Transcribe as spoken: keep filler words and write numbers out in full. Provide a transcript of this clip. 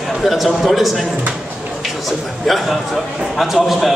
Er sagt, tolles Rennen. Super. Ja. Hans Absperr.